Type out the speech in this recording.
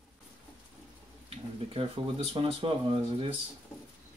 And be careful with this one as well, as it is.